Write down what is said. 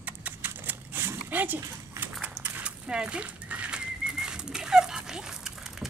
Magic. Magic. Come here, puppy.